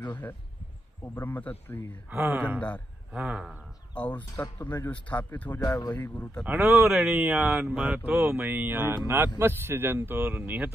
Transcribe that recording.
जो है वो ब्रह्म तत्व ही है, हाँ। वजनदार। हाँ। और उस तत्व में जो स्थापित हो जाए वही गुरु तत्व। अणोरणीयान महतो महीयान नात्मस्य जंतोर निहतो।